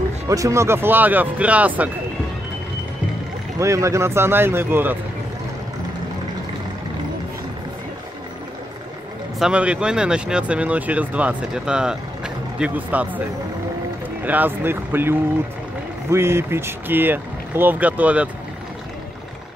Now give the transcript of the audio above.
Очень много флагов, красок. Мы многонациональный город. Самое прикольное начнется минут через 20. Это дегустации разных блюд, выпечки, плов готовят.